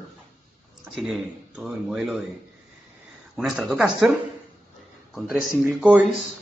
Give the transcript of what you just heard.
Tiene todo el modelo de una Stratocaster con tres single coils.